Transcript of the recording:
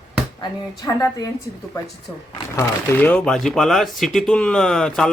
आणि छान राहते यांची बी तुपाची चव. हा, तर हे भाजीपाला सिटीतून चालला.